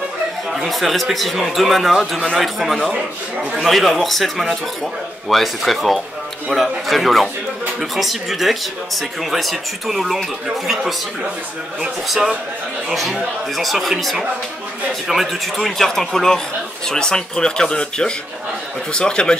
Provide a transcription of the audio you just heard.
Ils vont faire respectivement 2 mana, 2 mana et 3 mana. Donc on arrive à avoir 7 mana tour 3. Ouais, c'est très fort. Voilà. Très violent. Le principe du deck, c'est qu'on va essayer de tuto nos landes le plus vite possible. Donc pour ça, on joue des anciens frémissements qui permettent de tuto une carte incolore sur les 5 premières cartes de notre pioche. Donc il faut savoir qu'à